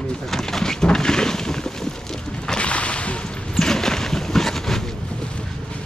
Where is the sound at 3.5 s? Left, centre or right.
Centre.